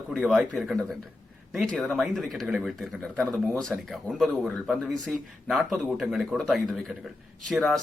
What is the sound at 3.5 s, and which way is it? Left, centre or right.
Speech, centre.